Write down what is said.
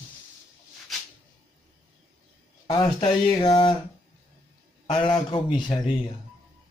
Hasta llegar a la comisaría.